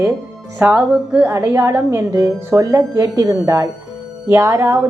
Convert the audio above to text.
சாவுக்கு அடையாளம் என்று சொல்ல கேட்டிருந்தாள். யாராவது.